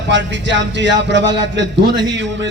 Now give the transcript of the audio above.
पार्टीचे आमचे या प्रभागातले दोनही उमेदवार.